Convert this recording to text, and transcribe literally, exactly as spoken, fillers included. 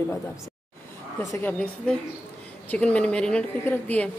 बाद आपसे। जैसे कि आप देख सकते हैं चिकन मैंने मैरिनेट करके रख दिया है।